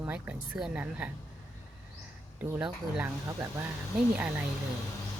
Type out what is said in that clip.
ไม้แขวนเสื้อนั้นค่ะ ดูแล้วคือรังเขาแบบว่าไม่มีอะไรเลย